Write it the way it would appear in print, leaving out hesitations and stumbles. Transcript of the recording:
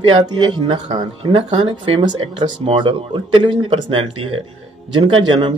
पे आती है हिना खान। हिना खान एक famous actress, model और टेलीविजन पर्सनैलिटी है, जिनका जन्म